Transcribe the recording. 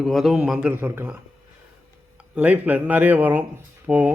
உதவும் மந்திர சொற்களாம். லைஃப்பில் நிறைய வரும் போகும்.